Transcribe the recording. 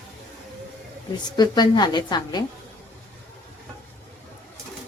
Crispy पण झाले चांगले.